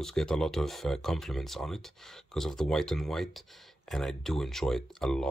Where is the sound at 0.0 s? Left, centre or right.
Centre.